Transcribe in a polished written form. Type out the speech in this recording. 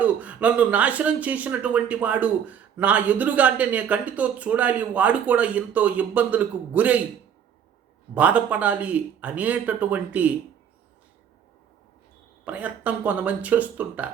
నన్ను నాశనం చేసినటువంటి వాడు నా ఎదురుగా, అంటే నేను కంటితో చూడాలి, వాడు కూడా ఎంతో ఇబ్బందులకు గురై బాధపడాలి అనేటటువంటి ప్రయత్నం కొంతమంది చేస్తుంటారు.